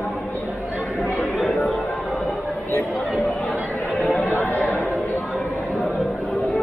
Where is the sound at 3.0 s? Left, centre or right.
Centre.